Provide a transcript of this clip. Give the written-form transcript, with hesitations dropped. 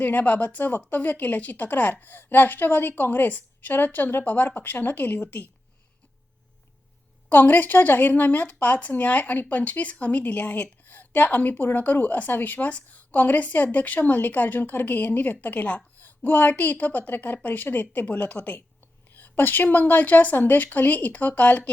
देण्याबाबतचं वक्तव्य केल्याची तक्रार राष्ट्रवादी काँग्रेस शरदचंद्र पवार पक्षानं केली होती. काँग्रेसच्या जाहीरनाम्यात 5 न्याय आणि 25 हमी दिल्या आहेत, त्या आम्ही पूर्ण करू, असा विश्वास काँग्रेसचे अध्यक्ष मल्लिकार्जुन खरगे यांनी व्यक्त केला. गुवाहाटी इथं पत्रकार परिषदेत ते बोलत होते. पश्चिम बंगालच्या संदेशखली इथं काल.